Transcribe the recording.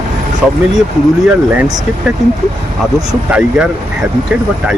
সব মিলিয়ে পুরুলিয়ার ল্যান্ডস্কেপটা কিন্তু আদর্শ টাইগার হ্যাবিটেট বা।